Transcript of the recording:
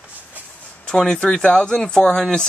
23,400.